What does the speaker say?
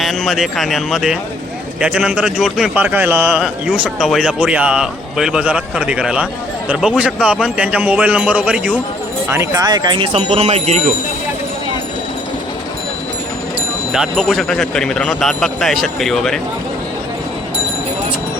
पायांमध्ये, खांद्यांमध्ये. त्याच्यानंतर जोड तुम्ही पारखायला येऊ शकता वैजापूर या बैल बाजारात खरेदी करायला. तर बघू शकता आपण, त्यांच्या मोबाईल नंबर वगैरे घेऊ आणि काय आहे काय नाही संपूर्ण माहिती घेऊ. दात बघू शकता शेतकरी मित्रांनो, दात बघताय शेतकरी वगैरे.